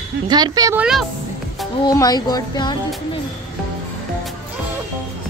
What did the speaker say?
घर पे बोलो। ओ my God, प्यार देखो।